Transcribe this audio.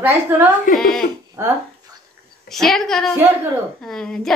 Subscribe करो और share करो। शेयर करो। हाँ।